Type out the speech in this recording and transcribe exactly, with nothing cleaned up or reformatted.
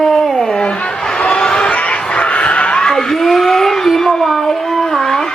อ่ะยิ้มยิ้มเอาไว้นะคะ